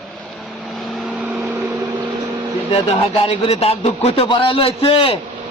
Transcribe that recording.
গাড়ি গুলি দাগ দুঃখ করতে পারাই লইছে।